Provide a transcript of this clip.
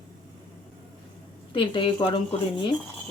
তেলটাকে গরম করে নিয়ে।